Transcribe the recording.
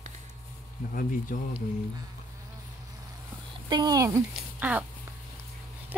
Naka-video ko, babe. Tingin. Up.